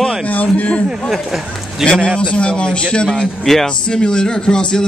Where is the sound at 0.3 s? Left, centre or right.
Left.